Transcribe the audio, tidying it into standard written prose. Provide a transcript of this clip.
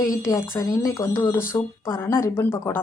ED action. இன்றைக்கி வந்து ஒரு சூப்பரான ரிப்பன் பக்கோடா.